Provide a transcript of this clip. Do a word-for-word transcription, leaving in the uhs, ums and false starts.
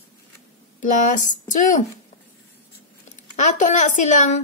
plus two. Ato na silang